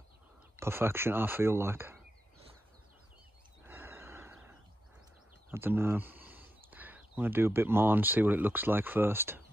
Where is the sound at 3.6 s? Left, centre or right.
Centre.